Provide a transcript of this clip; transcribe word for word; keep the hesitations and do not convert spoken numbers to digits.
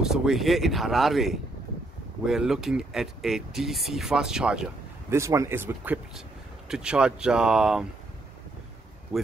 So we're here in Harare. We're looking at a D C fast charger. This one is equipped to charge uh, with